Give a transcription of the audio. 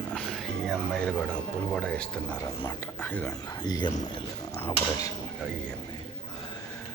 ఈఎంఐలు కూడా, అప్పులు కూడా ఇస్తున్నారు అన్నమాట. ఇదిగోండి ఈఎంఐలు, ఆపరేషన్ ఈఎంఐలు.